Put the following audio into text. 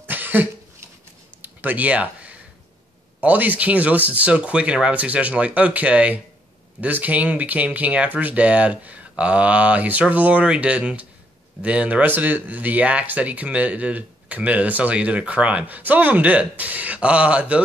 But yeah, all these kings are listed so quick in a rapid succession, like, okay, this king became king after his dad. He served the Lord or he didn't. Then the rest of the acts that he committed, that sounds like he did a crime. Some of them did.